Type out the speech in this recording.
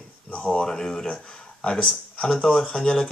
na h-òrain ùra. Agus ann an dòigh chan eil e.